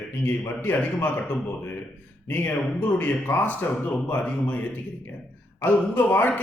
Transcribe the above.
நீங்கள் வட்டி அதிகமாக கட்டும்போது நீங்கள் உங்களுடைய காஸ்ட்டை வந்து ரொம்ப அதிகமாக ஏற்றிக்கிறீங்க. அது உங்கள் வாழ்க்கை.